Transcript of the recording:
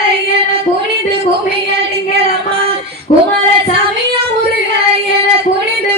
என குனிந்து கும்மியடிங்களம்மா. குமாரசாமியா முருகா என குனிந்து.